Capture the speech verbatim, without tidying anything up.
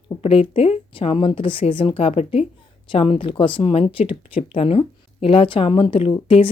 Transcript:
ఇప్పుడైతే చామంతుల సీజన్ కాబట్టి చామంతుల కోసం మంచి టిప్ చెప్తాను. ఇలా చామంతులు సీజన్.